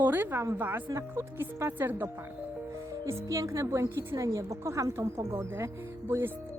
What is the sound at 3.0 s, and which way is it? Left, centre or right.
A woman's voice, right.